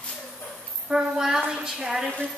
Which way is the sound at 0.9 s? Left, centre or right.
Centre.